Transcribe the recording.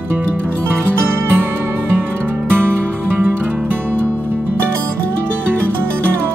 (no speech)